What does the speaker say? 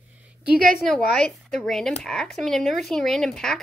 Do you guys know why it's the random packs? I mean, I've never seen random packs.